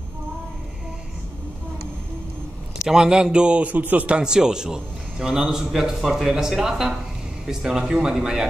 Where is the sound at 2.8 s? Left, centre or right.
Centre; by 4.2 s right.